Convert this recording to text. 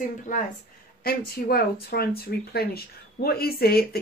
Simple as. Empty well, time to replenish. What is it that